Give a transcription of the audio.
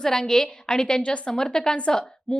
जरांगे आणि त्यांच्या समर्थकांसह.